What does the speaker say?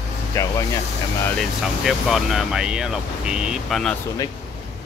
Chào các bác nha, em lên sóng tiếp con máy lọc khí Panasonic.